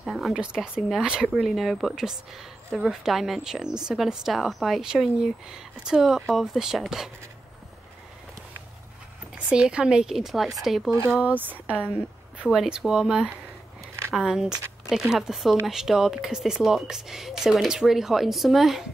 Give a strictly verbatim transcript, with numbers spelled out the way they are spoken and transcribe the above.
Um, I'm just guessing there, I don't really know, but just the rough dimensions. So I'm going to start off by showing you a tour of the shed. So you can make it into like stable doors um, for when it's warmer, and they can have the full mesh door because this locks, so when it's really hot in summer.